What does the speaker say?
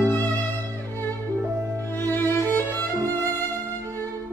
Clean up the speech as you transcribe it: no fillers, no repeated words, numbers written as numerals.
(no speech)